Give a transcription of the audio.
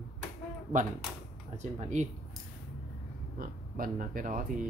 Bẩn ở trên bản in. Đó, bẩn là cái đó thì.